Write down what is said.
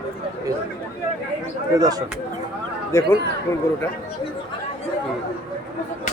প্রিয় দর্শক দেখুন কোন গরুটা।